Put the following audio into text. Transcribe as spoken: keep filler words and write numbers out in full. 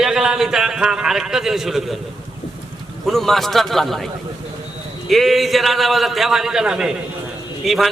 গেলাম এটা আরেকটা জিনিস হলো কি, কোনো মাস্টার প্ল্যান নাই। এই যে রাজাবাজার তে পানিটা নামে, এই।